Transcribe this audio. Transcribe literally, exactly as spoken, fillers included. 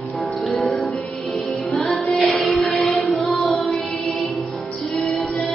Will be my fame and glory. Today.